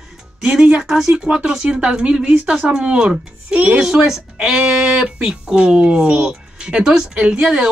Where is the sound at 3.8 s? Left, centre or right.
Centre.